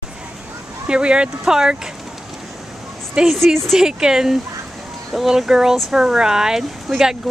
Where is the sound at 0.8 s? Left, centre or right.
Right.